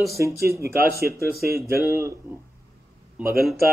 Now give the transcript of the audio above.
सिंचित विकास क्षेत्र से जल मग्नता।